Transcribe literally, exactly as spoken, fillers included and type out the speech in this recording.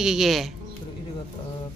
예, 예. 그리고 이래가 딱.